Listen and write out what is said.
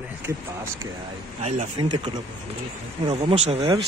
Qué paz que hay. Hay la gente con la Ahora vamos a ver.